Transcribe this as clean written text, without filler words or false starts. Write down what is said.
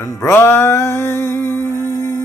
And bright.